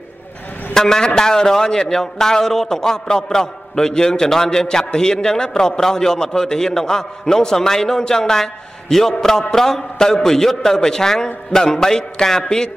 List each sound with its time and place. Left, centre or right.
0.7 s a man's voice: centre